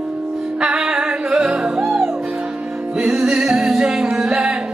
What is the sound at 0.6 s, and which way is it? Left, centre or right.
Music, centre.